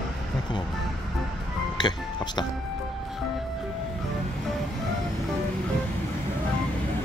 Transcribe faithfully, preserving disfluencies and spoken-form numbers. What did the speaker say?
깔끔하고. 오케이, 갑시다.